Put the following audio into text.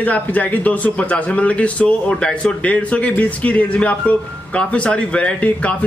आपकी जाएगी 250, मतलब कि 100 और 250, 150 के बीच की रेंज में आपको काफी सारी वैरायटी, काफी।